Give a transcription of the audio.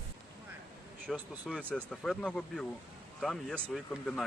Що стосується естафетного бігу, там є свої комбінації.